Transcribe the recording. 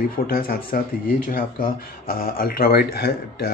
Telephoto है, साथ ही साथ ये जो है आपका अल्ट्रा वाइड है।